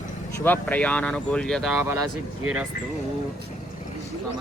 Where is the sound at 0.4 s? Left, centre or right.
Centre.